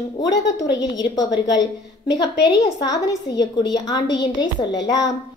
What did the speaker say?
ஊடகத்துறையில் இருப்பவர்கள் மிக பெரிய சாதனை செய்யக்கூடிய ஆண்டு என்றே சொல்லலாம்.